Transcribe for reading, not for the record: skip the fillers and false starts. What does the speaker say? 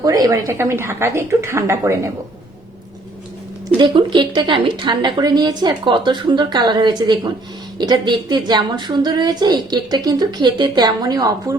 করে এবার এটাকে আমি ঢাকা দিয়ে একটু ঠান্ডা করে নেব। দেখুন কেকটাকে আমি ঠান্ডা করে নিয়েছি আর কত সুন্দর কালার হয়েছে। দেখুন এটা দেখতে যেমন সুন্দর হয়েছে, এই কেকটা কিন্তু খেতে তেমনই অপূর্ব।